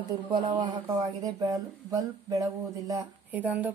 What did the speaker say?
ದುರ್ಬಲ ವಾಹಕವಾಗಿದೆ. ಬಲ್ಬ್ ಬೆಳಗುವುದಿಲ್ಲ. ಇದೊಂದು.